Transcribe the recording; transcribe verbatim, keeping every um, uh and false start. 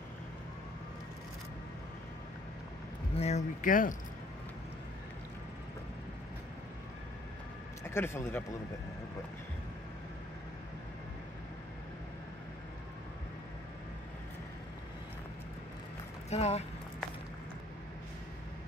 And there we go. I could have filled it up a little bit more, but ta-da!